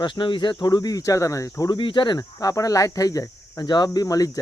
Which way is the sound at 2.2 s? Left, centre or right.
Left.